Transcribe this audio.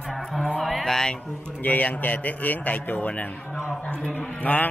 Đây, Duy ăn chè Tuyết Yến tại chùa nè. Ngon.